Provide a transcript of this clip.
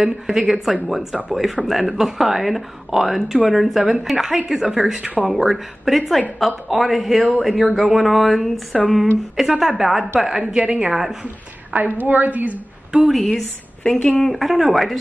I think it's like one stop away from the end of the line on 207th. And hike is a very strong word, but it's like up on a hill and you're going on some, it's not that bad, but I'm getting at, I wore these booties thinking, I don't know, I